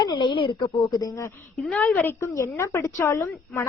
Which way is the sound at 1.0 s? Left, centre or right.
Left.